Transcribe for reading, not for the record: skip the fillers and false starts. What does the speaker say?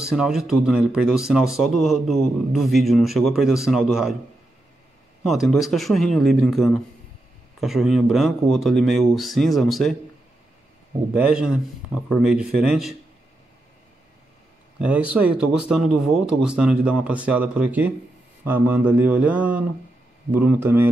Sinal de tudo, né? Ele perdeu o sinal só do vídeo, não chegou a perder o sinal do rádio. Ó, tem dois cachorrinhos ali brincando. Cachorrinho branco, o outro ali meio cinza, não sei. O bege, né? Uma cor meio diferente. É isso aí, tô gostando do voo, tô gostando de dar uma passeada por aqui. A Amanda ali olhando, Bruno também.